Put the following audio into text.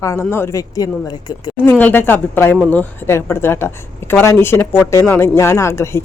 കാണുന്ന ഒരു വ്യക്തി എന്ന നിലയ്ക്ക് നിങ്ങളുടെയൊക്കെ അഭിപ്രായം ഒന്ന് രേഖപ്പെടുത്തുക കേട്ടോ. മിക്കവാറും അനീഷിനെ പോട്ടെ എന്നാണ് ഞാൻ ആഗ്രഹിക്കുന്നത്.